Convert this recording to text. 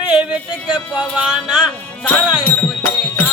வீட்டுக்கு போவானா சாராயம்.